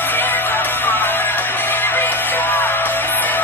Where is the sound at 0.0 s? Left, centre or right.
Left.